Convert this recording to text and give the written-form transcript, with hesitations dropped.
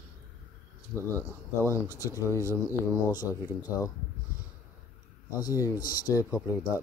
But look, that one in particular is even more so, if you can tell. How's he even steer properly with that?